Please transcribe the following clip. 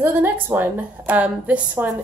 So the next one, this one